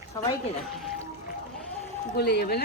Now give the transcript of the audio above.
সবাইকে দেখো, গলে যাবে না।